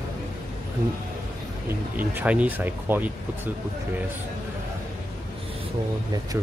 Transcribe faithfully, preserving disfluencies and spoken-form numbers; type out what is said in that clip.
In, in, in Chinese, I call it 不知不觉. So natural.